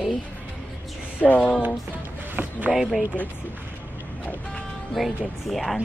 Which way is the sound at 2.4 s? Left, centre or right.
Right.